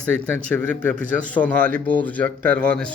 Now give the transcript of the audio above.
Translate'ten çevirip yapacağız. Son hali bu olacak. Pervanesi.